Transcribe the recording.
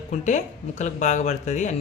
ఉంటే ముక్కలకు బాగా పడుతుంది.